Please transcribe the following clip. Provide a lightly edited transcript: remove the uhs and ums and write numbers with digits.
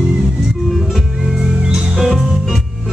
(no speech)